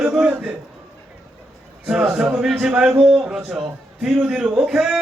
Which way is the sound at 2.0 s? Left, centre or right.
Centre.